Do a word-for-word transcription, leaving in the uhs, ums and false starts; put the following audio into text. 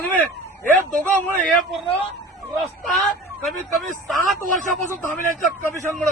हे दोघांमुळे हे पूर्ण रस्ता कमीत कमी सात वर्षापासून थांबले यांच्या कमिशनमुळे.